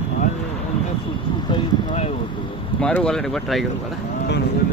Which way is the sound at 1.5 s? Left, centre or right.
Left.